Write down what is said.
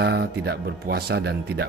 Tidak berpuasa dan tidak